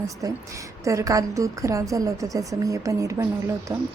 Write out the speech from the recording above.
असते. तर काल दूध खराब झालं होतं, त्याचं मी हे पनीर बनवलं होतं.